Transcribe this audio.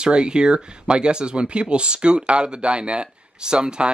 Right here, my guess is when people scoot out of the dinette, sometimes